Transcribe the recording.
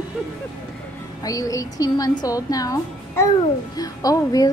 Are you 18 months old now? Oh. Oh, really?